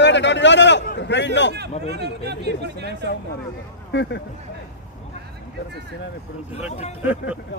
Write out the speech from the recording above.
No.